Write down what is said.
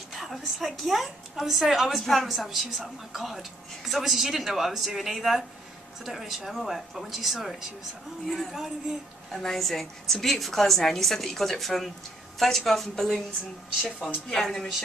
That? I was like, yeah. I was proud of myself, and she was like, oh my god. Because obviously she didn't know what I was doing either. Because I don't really show her my work. But when she saw it, she was like, oh, I'm really proud of you. Amazing. Some beautiful colours now, and you said that you got it from photograph and balloons and chiffon. Yeah. Covering them in